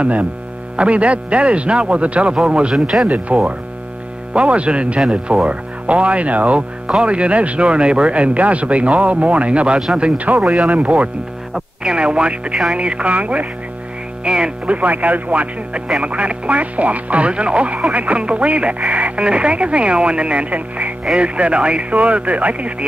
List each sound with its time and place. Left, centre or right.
0.0 s speech: right
2.7 s speech: centre
3.3 s speech: right
10.4 s speech: centre
10.7 s speech: right
11.5 s speech: right
14.2 s speech: centre
14.7 s speech: right